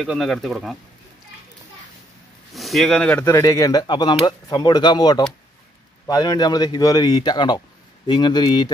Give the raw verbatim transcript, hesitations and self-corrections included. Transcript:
ഒന്ന് കിടത്തി കൊടുക്കണം. തീയൊക്കെ ഒന്ന് കിടത്തി റെഡിയൊക്കെ ഉണ്ട്. അപ്പോൾ നമ്മൾ സംഭവം എടുക്കാൻ പോകാം കേട്ടോ. അപ്പോൾ അതിനുവേണ്ടി നമ്മൾ ഇതുപോലെ ഒരു ഈറ്റ കണ്ടോ, ഇങ്ങനത്തെ ഒരു ഈറ്റ.